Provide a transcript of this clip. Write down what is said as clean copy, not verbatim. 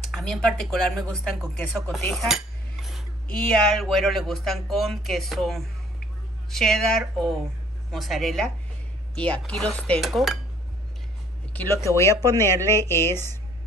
A mí en particular me gustan con queso cotija y al güero le gustan con queso cheddar o mozzarella. Y aquí los tengo. Aquí lo que voy a ponerle es